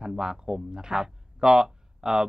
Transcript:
ธันวาคมนะครับ ก็